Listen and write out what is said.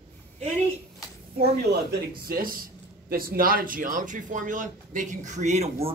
Any formula that exists that's not a geometry formula, they can create a word.